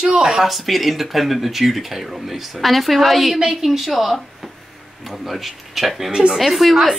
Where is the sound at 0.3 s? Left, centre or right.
Centre.